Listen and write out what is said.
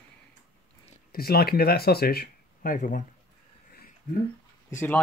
Did you like any of that sausage? Hi everyone. Hmm? Did you like?